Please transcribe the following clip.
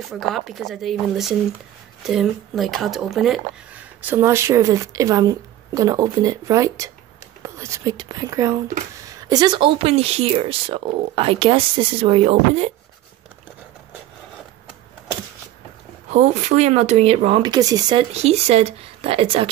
Forgot because I didn't even listen to him, like how to open it. So I'm not sure if I'm gonna open it right. But let's make the background. It says open here, so I guess this is where you open it. Hopefully I'm not doing it wrong because he said that it's actually